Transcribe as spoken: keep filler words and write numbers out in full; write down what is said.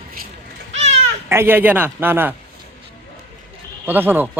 এই যে এই যে, না না না, কথা শোনো।